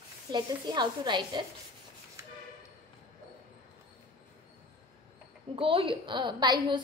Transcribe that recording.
Let us see how to write it. Go by using